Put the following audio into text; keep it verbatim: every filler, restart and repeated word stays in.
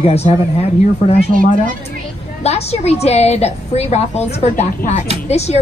You guys haven't had here for National Night Out? Last year we did free raffles for backpacks. This year